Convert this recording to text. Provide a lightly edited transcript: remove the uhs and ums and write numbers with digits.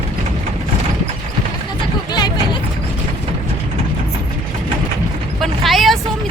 खोकला आहे पहिलेच. पण काही असो.